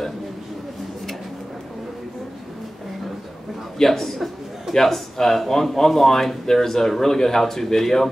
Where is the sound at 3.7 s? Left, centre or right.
Centre.